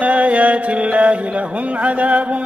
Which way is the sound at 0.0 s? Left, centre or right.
Right.